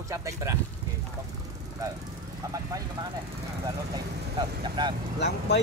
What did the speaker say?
ចាំដេញប្រាស់គេទៅអត់បាច់វាយក៏បានដែរតែលោតដេញទៅចាប់ដើម ឡើង3។